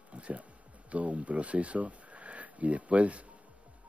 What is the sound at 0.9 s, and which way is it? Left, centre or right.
A man's voice, right.